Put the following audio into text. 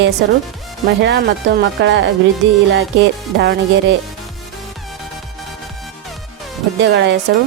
ಹೆಸರು ಮಹಿಳಾ ಮತ್ತು ಮಕ್ಕಳ ಅಭಿವೃದ್ಧಿ ಇಲಾಖೆ, ದಾವಣಗೆರೆ. ಹುದ್ದೆಗಳ ಹೆಸರು.